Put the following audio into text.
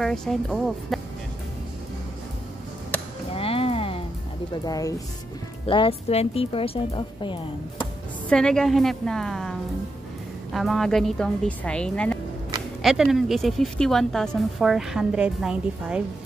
Off. Yan. Ah, diba guys? Last 20% off pa yan. Sa naghahanap ng mga ganitong design. Ito naman guys ay 51,495.